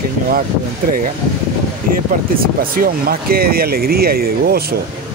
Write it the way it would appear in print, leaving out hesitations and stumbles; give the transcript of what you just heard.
Pequeño acto de entrega y de participación, más que de alegría y de gozo.